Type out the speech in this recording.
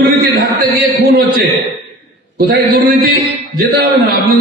দুর্নীতি ঢাকতে গিয়ে খুন হচ্ছে। কোথায় দুর্নীতি? যেতে হবে না, আপনি।